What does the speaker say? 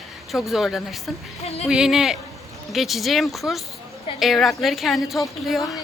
Çok zorlanırsın. Bu yeni geçeceğim kurs evrakları kendi topluyor.